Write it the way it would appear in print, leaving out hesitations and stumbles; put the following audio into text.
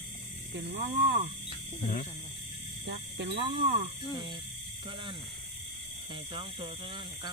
เป็นงองอ จักเป็นงองอ ให้เท่านั้นให้สองตัวเท่านั้น